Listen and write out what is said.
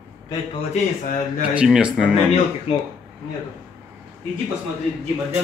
5 полотенец, а для Пятиместный номер. Мелких ног нету. Иди посмотри, Дима, для